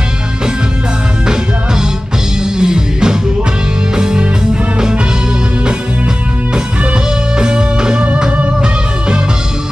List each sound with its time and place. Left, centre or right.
2.6 s music: centre
7.3 s music: centre